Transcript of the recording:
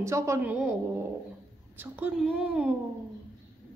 Gioco nuovo. Gioco nuovo.